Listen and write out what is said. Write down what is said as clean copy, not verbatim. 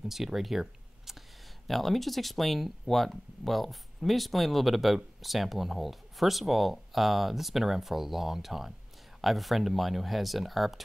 Can see it right here. Now, let me just explain let me explain a little bit about sample and hold. First of all, this has been around for a long time. I have a friend of mine who has an ARP.